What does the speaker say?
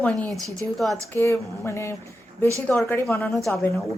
বানিয়েছি, যেহেতু আজকে মানে বেশি তরকারি বানানো যাবে না।